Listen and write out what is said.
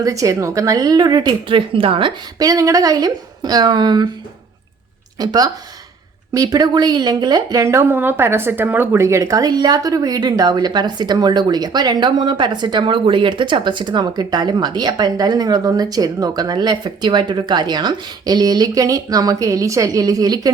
ഇത് ചെയ്ത് നോക്കുക, നല്ലൊരു ഇതാണ്. പിന്നെ നിങ്ങളുടെ കയ്യിൽ ഇപ്പോൾ BPയുടെ ഗുളിക ഇല്ലെങ്കിൽ രണ്ടോ മൂന്നോ പാരസെറ്റമോൾ ഗുളിക എടുക്കുക. അതില്ലാത്തൊരു വീടുണ്ടാവില്ല പാരസെറ്റമോളുടെ ഗുളിക. അപ്പോൾ രണ്ടോ മൂന്നോ പാരസെറ്റമോൾ ഗുളിക എടുത്ത് ചതച്ചിട്ട് നമുക്ക് ഇട്ടാലും മതി. അപ്പോൾ എന്തായാലും നിങ്ങളതൊന്ന് ചെയ്ത് നോക്കുക, നല്ല എഫക്റ്റീവായിട്ടൊരു കാര്യമാണ്. എലിക്കണി നമുക്ക് എലിക്കണി.